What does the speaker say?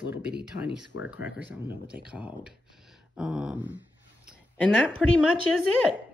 Little bitty tiny square crackers. I don't know what they called. And that pretty much is it.